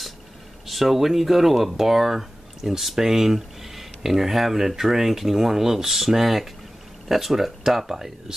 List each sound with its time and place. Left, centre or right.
0.7 s speech: centre